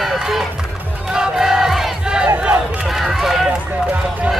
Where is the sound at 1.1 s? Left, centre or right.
Centre.